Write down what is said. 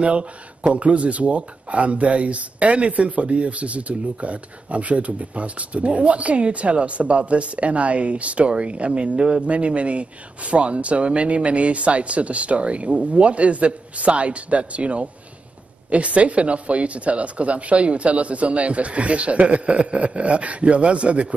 Concludes its work and there is anything for the EFCC to look at, I'm sure it will be passed to the EFCC. What can you tell us about this NIA story? I mean, there were many, many fronts, there were many, many sides to the story. What is the side that, you know, is safe enough for you to tell us? Because I'm sure you will tell us it's under investigation. You have answered the question.